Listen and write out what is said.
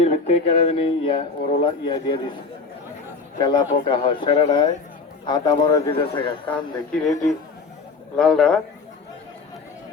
ভিতরে কেটে জানি ইয়া ওরলা ইয়া দিয়ে দিছে, তেলা পোকা হয় সেরাটায় আদা মরা দিতেছে, কান দেখি রেডি লালটা।